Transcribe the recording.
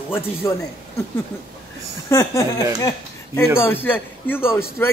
What is your name? And then you go straight.